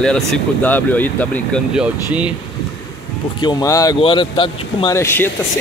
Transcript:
Galera 5W aí tá brincando de altinho, porque o mar agora tá tipo maré cheia, tá sem.